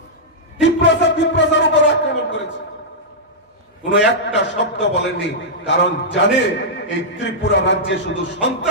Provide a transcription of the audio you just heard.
তিপ্রাসা তিপ্রাসার উপর আক্রমণ করেছে, কোনো একটা শব্দ বলেননি, কারণ জানে এই ত্রিপুরা রাজ্যে শুধু সন্ত্রাস।